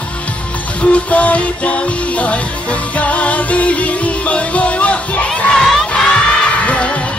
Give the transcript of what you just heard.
พูดไปดังหน่อยต้องการได้ยินบ่อยๆว่า อยาก